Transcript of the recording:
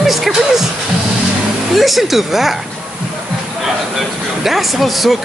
Can we just listen to that? That sounds so